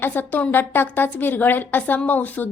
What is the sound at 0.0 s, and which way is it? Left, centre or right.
A woman's voice, left.